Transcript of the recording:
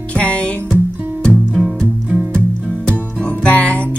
Came back.